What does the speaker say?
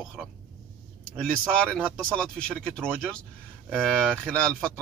أخرى. اللي صار إنها اتصلت في شركة روجرز خلال فترة.